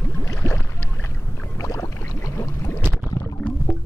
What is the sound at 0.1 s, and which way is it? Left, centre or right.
Boat, left.